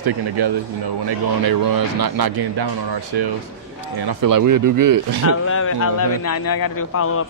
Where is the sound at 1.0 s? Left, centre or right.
Right.